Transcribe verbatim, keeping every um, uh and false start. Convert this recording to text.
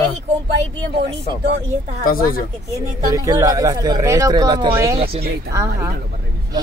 México, un país bien bonito y todo, y estas aduanas que tiene están mejor Pero es que la, las terrestres, las terrestres tienen. Ajá.